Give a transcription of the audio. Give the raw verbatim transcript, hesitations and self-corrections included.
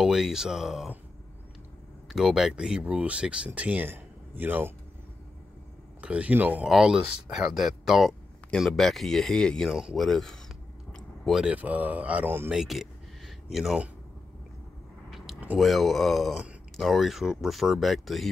Always uh, go back to Hebrews six and ten, you know, 'cause, you know, all us have that thought in the back of your head, you know, what if, what if uh, I don't make it, you know? Well, uh, I always re- refer back to